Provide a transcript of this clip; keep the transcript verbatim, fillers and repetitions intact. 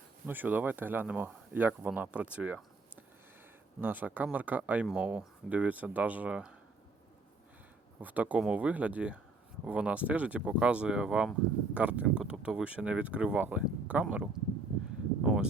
Ну що, давайте глянемо, як вона працює. Наша камерка iMou. Дивіться, навіть в такому вигляді вона стежить і показує вам картинку. Тобто ви ще не відкривали камеру. Ось.